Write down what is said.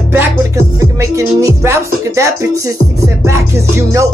Back when it comes to freaking making these raps, look at that bitch, just six it back, cause you know.